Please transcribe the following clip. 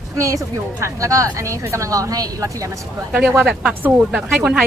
มีสุกอยู่ค่ะ แล้วก็อันนี้คือกำลังรอให้อีกล็อตที่เหลือมาสุกด้วย ก็เรียกว่าแบบปรับสูตรแบบให้คนไทย